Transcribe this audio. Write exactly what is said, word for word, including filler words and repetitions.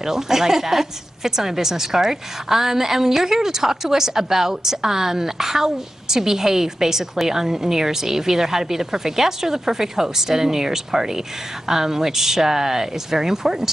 I like that. Fits on a business card. Um, and you're here to talk to us about um, how to behave, basically, on New Year's Eve, either how to be the perfect guest or the perfect host at a New Year's party, um, which uh, is very important.